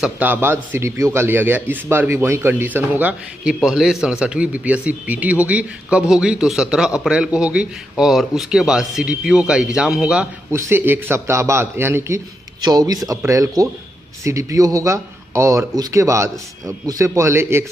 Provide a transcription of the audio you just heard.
सप्ताह बाद सीडीपीओ का लिया गया। इस बार भी वही कंडीशन होगा कि पहले 67वीं बीपीएससी पीटी होगी, कब होगी तो 17 अप्रैल को होगी, और उसके बाद सीडीपीओ का एग्जाम होगा उससे एक सप्ताह बाद, यानी कि 24 अप्रैल को सीडीपीओ होगा, और उसके बाद उससे पहले एक।